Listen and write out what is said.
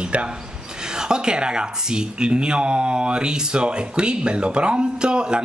Ok ragazzi, il mio riso è qui, bello pronto, la